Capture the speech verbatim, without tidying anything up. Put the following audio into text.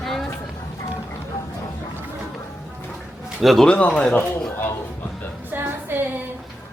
야, 노래나 하나 해라. 아, 뭐, 안 돼. 賛成。